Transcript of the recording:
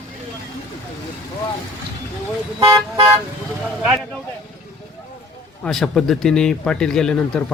अशा पद्धतीने पाटील गेल्यानंतर.